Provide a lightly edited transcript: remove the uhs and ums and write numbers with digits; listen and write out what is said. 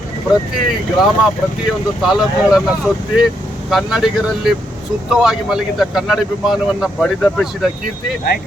ಪ್ರತಿ ಗ್ರಾಮ, ಪ್ರತಿಯೊಂದು ತಾಲೂಕುಗಳನ್ನು ಸುತ್ತಿ ಕನ್ನಡಿಗರಲ್ಲಿ ಸುಪ್ತವಾಗಿ ಮಲಗಿದ್ದ ಕನ್ನಡಾಭಿಮಾನವನ್ನು ಬಡಿದೆಬ್ಬಿಸಿದ ಕೀರ್ತಿ.